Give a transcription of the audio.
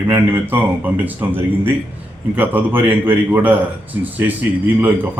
Remand నిమిత్తం పంపించడం జరిగింది. ఇంకా తదుపరి ఎంక్వైరీ కూడా చేసి దీనిలో ఇంకా.